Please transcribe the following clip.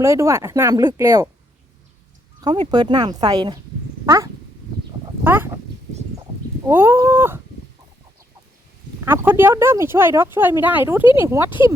เลยด้วยน้ำลึกเร็ว เขาไม่เปิดน้ำใส่นะปะ ปะ โอ้ อาบคนเดียวเด้อไม่ช่วยดอกช่วยไม่ได้ ดูที่นี่หัวทิ่ม